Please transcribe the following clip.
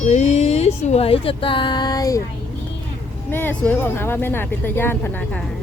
อุ้ยสวยจะตาย แม่สวยออกหาว่าแม่นาเป็นตาย่านพนาคา